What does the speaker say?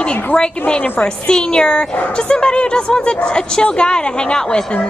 He'd be a great companion for a senior, just somebody who just wants a chill guy to hang out with and